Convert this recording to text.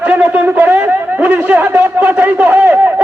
নতুন করে পুলিশের হাতে অত্যাচারিত হয়ে।